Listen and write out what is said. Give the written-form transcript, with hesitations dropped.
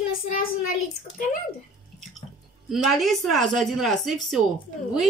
Сразу налить сколько надо? Налей сразу один раз, и все.